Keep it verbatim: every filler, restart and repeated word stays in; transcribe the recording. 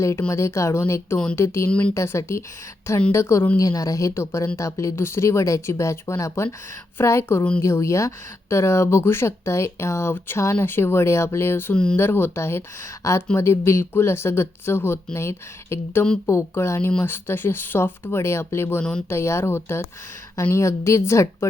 प्लेटमध्ये काढून एक दोन ते तीन मिनटासाठी थंड करून घेणार आहे. तोपर्यंत आपली दुसरी वड्याची बॅच पण आपण फ्राय करून घेऊया. तर बघू शकताय, छान असे वडे आपले सुंदर होत आहेत. आतमध्ये बिलकुल असं गच्च होत नाहीत, एकदम पोकळ आणि मस्त असे सॉफ्ट वडे आपले बनवून तयार होतात आणि अगदी झटपट.